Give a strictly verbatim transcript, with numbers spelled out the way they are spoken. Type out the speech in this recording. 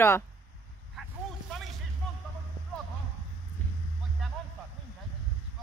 Hát húztam is, és mondtam, hogy laza. Vagy te mondtad, mindegy.